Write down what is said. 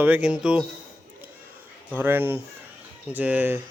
হবে, কিন্তু ধরেন যে।